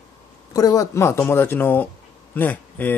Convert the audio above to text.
これはまあ友達のね、